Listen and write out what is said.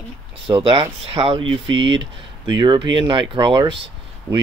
So that's how you feed the European nightcrawlers.